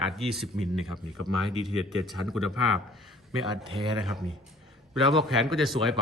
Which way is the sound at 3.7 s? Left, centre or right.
Centre.